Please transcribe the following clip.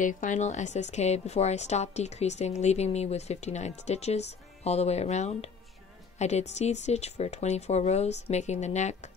A final SSK before I stopped decreasing, leaving me with 59 stitches all the way around. I did seed stitch for 24 rows, making the neck.